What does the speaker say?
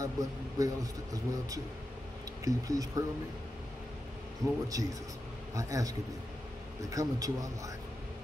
Button bell as well too. Can you please pray with me? Lord Jesus, I ask of you to come into our life.